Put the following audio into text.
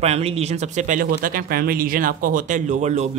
Primary legion सबसे पहले होता है, प्राइमरी लीजन आपका होता है लोअर लोब।